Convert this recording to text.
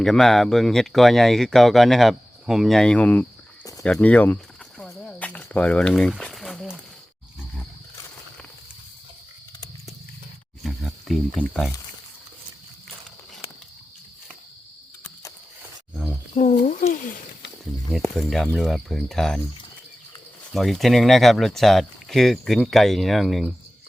ก็มาเบิ่งเห็ดกอใหญ่คือเก่ากันนะครับห่มใหญ่ห่ม ยอดนิยม พอแล้ว พอแล้วน้องหนึง พอแล้ว นะครับตื่มกันไป เอา โอ้ย เป็นเห็ดเพิงดำหรือว่าเพิงทาน บอกอีกทีหนึ่งนะครับ รสชาติคือกึนไก่นี่นะน้องหนึ่ง